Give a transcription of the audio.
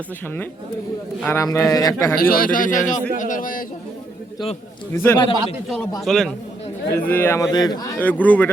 আছে সামনে, আর আমরা একটা হাঁড়ি অলরেডি নিয়ে নিচ্ছি। নিছেন? চলেন, এই যে আমাদের গ্রুপ এটা।